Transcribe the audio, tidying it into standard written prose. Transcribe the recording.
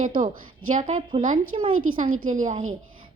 येतो. ज्या काय फुलांची माहिती सांगितलेली आहे.